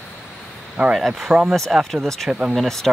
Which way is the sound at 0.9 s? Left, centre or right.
Centre.